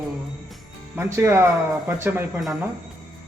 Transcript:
మంచిగా పరిచయం అయిపోయింది అన్న.